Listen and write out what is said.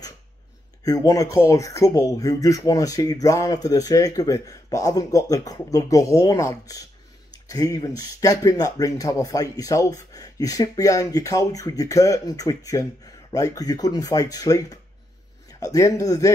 Who want to cause trouble, who just want to see drama for the sake of it, but haven't got the cojones to even step in that ring to have a fight yourself. You sit behind your couch with your curtain twitching, right, because you couldn't fight sleep. At the end of the day,